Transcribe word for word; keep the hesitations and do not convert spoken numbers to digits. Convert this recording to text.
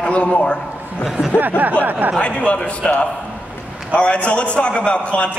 A little more. Look, I do other stuff. All right, so let's talk about content.